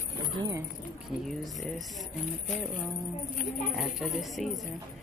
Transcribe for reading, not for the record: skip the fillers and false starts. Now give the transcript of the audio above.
Again, you can use this in the bedroom after this season.